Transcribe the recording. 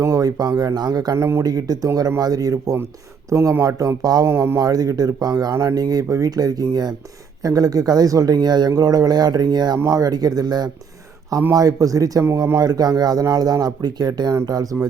தூங்க வைப்பாங்க. நாங்கள் கண்ணை மூடிக்கிட்டு தூங்குற மாதிரி இருப்போம், தூங்க மாட்டோம். பாவம் அம்மா அழுதுகிட்டு இருப்பாங்க. ஆனால் நீங்கள் இப்போ வீட்டில் இருக்கீங்க, எங்களுக்கு கதை சொல்கிறீங்க, எங்களோட விளையாடுறீங்க, அம்மாவை அடிக்கிறதில்ல. அம்மா இப்போ சிரித்த முகமாக இருக்காங்க, அதனால தான் அப்படி கேட்டேன் என்றாள் சுமதி.